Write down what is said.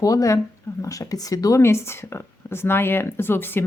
Поле, наша підсвідомість знає зовсім.